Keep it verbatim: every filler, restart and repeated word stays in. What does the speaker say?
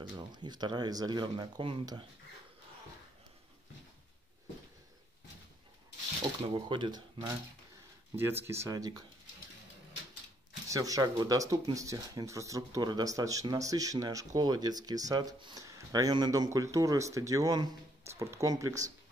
И вторая изолированная комната. Окна выходят на детский садик. Все в шаговой доступности, инфраструктура достаточно насыщенная, школа, детский сад, районный дом культуры, стадион, спорткомплекс.